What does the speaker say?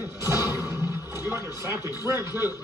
You and your sappy friend, too.